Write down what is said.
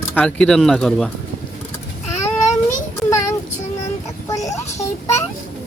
আর কি রান্না করবা? আর আমি মাংস রান্না করলে হেইপার।